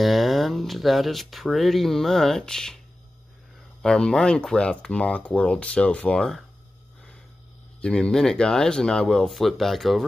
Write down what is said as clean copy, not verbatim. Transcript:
And that is pretty much our Minecraft mock world so far. Give me a minute, guys, and I will flip back over.